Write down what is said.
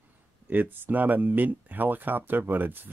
It's not a mint helicopter, but it's